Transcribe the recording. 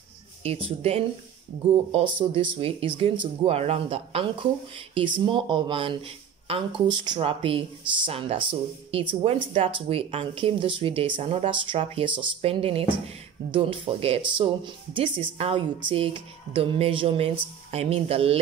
It will then go also this way. It's going to go around the ankle. It's more of an ankle strappy sandal. So it went that way and came this way. There is another strap here suspending it, don't forget. So this is how you take the measurements, I mean the